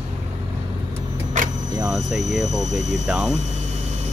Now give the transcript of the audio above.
यहाँ से ये हो गई जी डाउन।